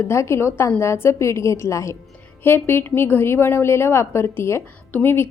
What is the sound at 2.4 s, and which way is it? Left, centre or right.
A woman's voice, left.